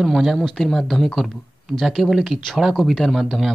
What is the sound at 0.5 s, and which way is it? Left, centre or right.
Speech, centre.